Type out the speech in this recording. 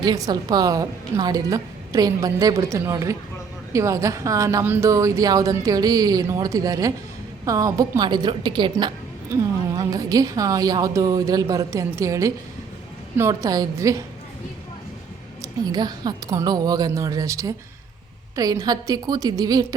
ಸ್ವಲ್ಪ ಮಾಡಿದ್ಲು. ಟ್ರೈನ್ ಬಂದೇ ಬಿಡ್ತು ನೋಡಿರಿ. ಇವಾಗ ನಮ್ಮದು ಇದು ಯಾವುದಂತೇಳಿ ನೋಡ್ತಿದ್ದಾರೆ. ಬುಕ್ ಮಾಡಿದರು ಟಿಕೆಟ್ನ, ಹಾಗಾಗಿ ಯಾವುದು ಇದ್ರಲ್ಲಿ ಬರುತ್ತೆ ಅಂತೇಳಿ ನೋಡ್ತಾ ಇದ್ವಿ. ಈಗ ಹತ್ಕೊಂಡು ಹೋಗೋದು ನೋಡಿರಿ ಅಷ್ಟೇ. ಟ್ರೈನ್ ಹತ್ತಿ ಕೂತಿದ್ದೀವಿ.